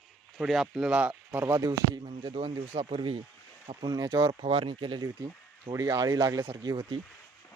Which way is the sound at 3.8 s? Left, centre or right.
Right.